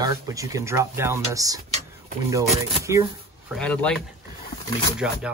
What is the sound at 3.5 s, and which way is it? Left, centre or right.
Speech, centre.